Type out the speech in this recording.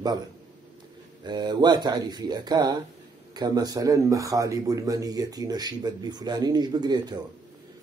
بەڵێ وا تعریفی ئەکا کە مەسەلەن مخالب المنية نشيبت بفلانینیش بگرێتەوە.